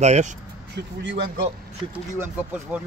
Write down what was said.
Dajesz? Przytuliłem go, pozwolił.